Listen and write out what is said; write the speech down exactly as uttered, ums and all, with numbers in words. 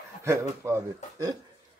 Look for me. Eh?